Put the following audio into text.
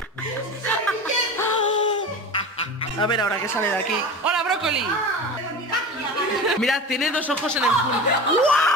A ver ahora qué sale de aquí. ¡Hola, brócoli! Mirad, tiene dos ojos en el culo. ¡Guau!